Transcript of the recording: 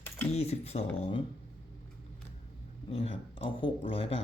22นี่ครับ เอา600 บาท